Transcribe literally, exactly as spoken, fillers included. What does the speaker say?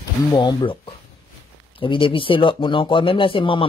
M ba w yon blòk. Epi depi se lòt moun ankò, menm lè se manman.